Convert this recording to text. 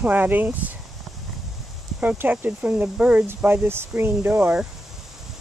Plantings protected from the birds by the screen door.